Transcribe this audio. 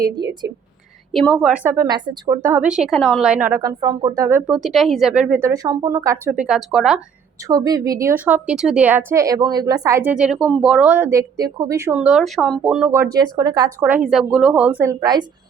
দিয়েছি। ইমো হোয়াটসঅ্যাপে মেসেজ করতে হবে, সেখানে online order confirm করতে হবে। প্রতিটা হিজাবের ভেতরে সম্পূর্ণ কারচুপি কাজ করা, ছবি ভিডিও সব কিছু দেওয়া আছে এবং এগুলো সাইজে যেরকম বড়, দেখতে খুবই সুন্দর, সম্পূর্ণ গর্জিয়াস করে কাজ করা হিজাবগুলো হোলসেল প্রাইস।